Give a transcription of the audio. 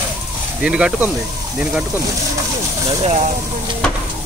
దీనికి కట్టుకుంది, దీనికి కట్టుకుంది.